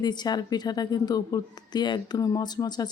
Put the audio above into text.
দিচ্ছি। আর পিঠাটা কিন্তু উপর দিয়ে একদমই মচমচা।